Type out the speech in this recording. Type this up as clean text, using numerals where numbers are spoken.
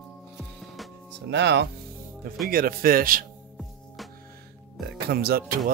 So now, if we get a fish that comes up to